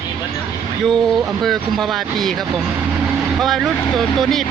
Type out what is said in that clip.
อยู่อำเภอกุมภาวาปีครับผม เพราะว่ารุ่นตัวนี้